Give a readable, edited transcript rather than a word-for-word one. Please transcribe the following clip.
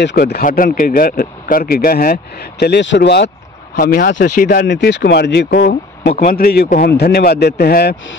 इसको उद्घाटन करके गए हैं। चलिए शुरुआत हम यहाँ से सीधा नीतीश कुमार जी को, मुख्यमंत्री जी को हम धन्यवाद देते हैं।